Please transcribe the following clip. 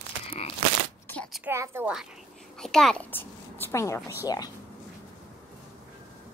Alright, let's grab the water. I got it. Let's bring it over here.